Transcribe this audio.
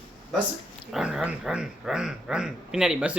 Bus. Run run run run run. பின்னாடி bus.